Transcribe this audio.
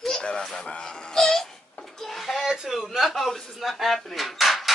Da-da-da-da. I had to. No, this is not happening.